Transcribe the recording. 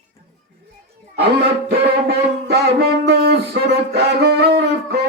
Allah, tor bonda bonda sodka gorór